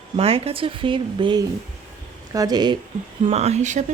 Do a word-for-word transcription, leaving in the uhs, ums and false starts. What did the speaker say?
মায়ের কাছে ফিরবেই। কাজে মা হিসাবে।